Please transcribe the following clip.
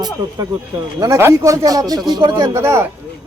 না না, কি করেছেন আপনি? কি করেছেন দাদা?